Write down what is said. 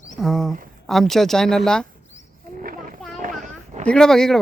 आमच्या चॅनलला. इकडं बघ, इकडं.